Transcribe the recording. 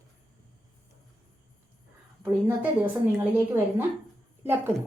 അപ്പോൾ ഇന്നത്തെ ദിവസം നിങ്ങളിലേക്ക് വരുന്ന ലക്ക്.